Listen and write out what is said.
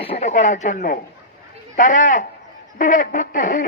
করার জন্য তারা বিবেক বুদ্ধিহীন।